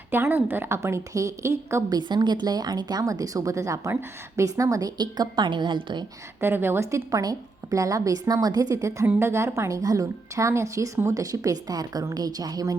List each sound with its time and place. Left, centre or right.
0.1 s speech: right
0.8 s a woman's voice: right
1.9 s a woman's voice: right
3.0 s a woman's voice: right
4.9 s a woman's voice: right
6.4 s speech: right
6.9 s a woman's voice: right